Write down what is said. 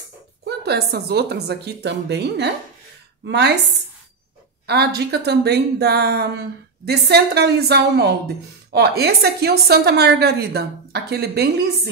Quanto essas outras aqui também, né? Mas a dica também de centralizar o molde. Ó, esse aqui é o Santa Margarida, aquele bem lisinho.